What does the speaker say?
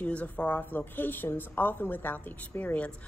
Of far-off locations, often without the experience.